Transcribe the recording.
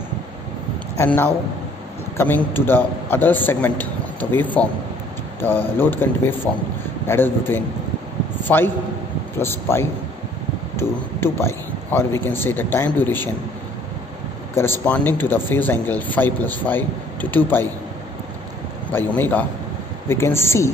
And now coming to the other segment of the waveform, the load current waveform, that is between phi plus pi to 2 pi, or we can say the time duration corresponding to the phase angle phi plus phi to 2 pi by omega. We can see